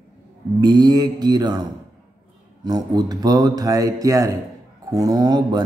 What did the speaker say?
બે કિરણોનો ઉદ્ભવ થાય ત્યારે ખૂણો.